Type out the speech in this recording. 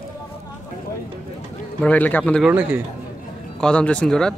বড় ভাই, এগুলো কি আপনাদের গরু নাকি? কত দাম চাইছেন জোড়া?